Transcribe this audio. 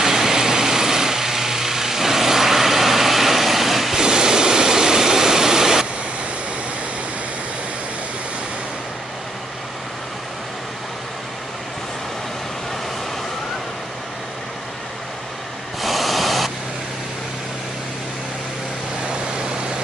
(no speech)